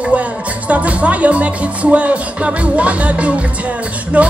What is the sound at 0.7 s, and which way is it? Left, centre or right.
Speech, right.